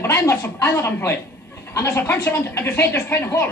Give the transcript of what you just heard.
But I'm not employed. And as a councillor beside this town hall.